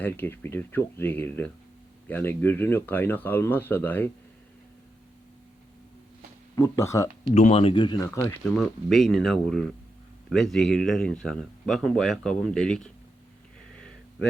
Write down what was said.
Herkes bilir, çok zehirli. Yani gözünü kaynak almazsa dahi mutlaka dumanı gözüne kaçtı mı beynine vurur ve zehirler insanı. Bakın bu ayakkabım delik. Ve